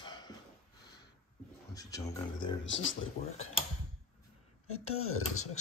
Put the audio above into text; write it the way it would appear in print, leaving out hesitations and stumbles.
Bunch of junk under there. Does this light work? It does.